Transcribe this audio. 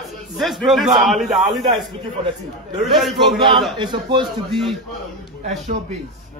This program, our leader is speaking for the team. This program is supposed to be a showbiz.